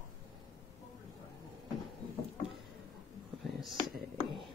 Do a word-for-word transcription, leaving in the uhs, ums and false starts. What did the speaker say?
Let me see.